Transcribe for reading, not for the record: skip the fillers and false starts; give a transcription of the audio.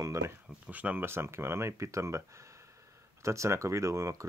Mondani. Most nem veszem ki, mert nem építem be. Ha tetszenek a videóim, akkor